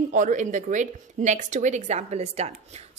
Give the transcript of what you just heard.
Order in the grid next to it. Example is done.